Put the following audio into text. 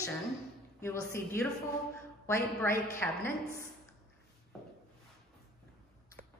You will see beautiful white bright cabinets.